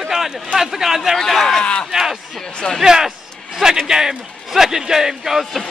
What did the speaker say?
The gun! Has the gun! There we go! Yes! Yes! Second game! Second game goes to